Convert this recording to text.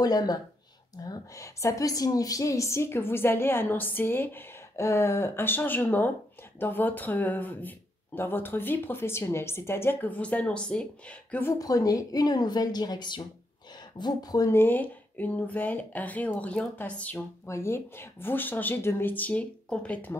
La main. Hein. Ça peut signifier ici que vous allez annoncer un changement dans votre vie professionnelle, c'est-à-dire que vous annoncez que vous prenez une nouvelle direction, vous prenez une nouvelle réorientation, voyez, vous changez de métier complètement.